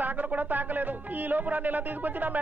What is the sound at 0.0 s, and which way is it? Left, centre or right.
Speech, right.